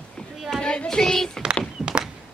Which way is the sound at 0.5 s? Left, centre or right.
Centre.